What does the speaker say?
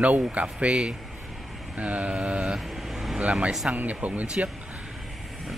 Nâu cà phê, là máy xăng nhập khẩu nguyên chiếc.